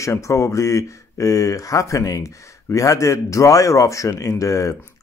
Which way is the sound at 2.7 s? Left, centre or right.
Left.